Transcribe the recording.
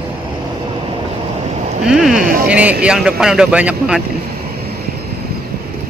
Ini yang depan udah banyak banget ini.